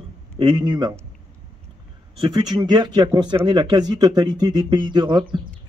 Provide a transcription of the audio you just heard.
et inhumain. Ce fut une guerre qui a concerné la quasi-totalité des pays d'Europe.